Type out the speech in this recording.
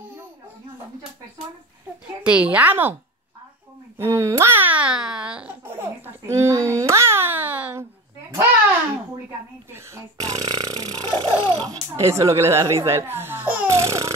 ¡Te amo! ¡Mua! ¡Mua! Eso es lo que le da risa a él.